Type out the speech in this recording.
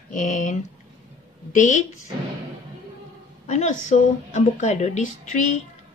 And dates, and also avocado. These three.